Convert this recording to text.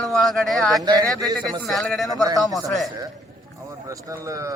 ಒಳಗಡೆ ಆ ಕೆರೆ ಬಿಟ್ಟು ಮೇಲ್ಗಡೆನೂ ಬರ್ತಾವ ಮೊಸಳೆ. ಅವ್ರ ಪರ್ಸನಲ್.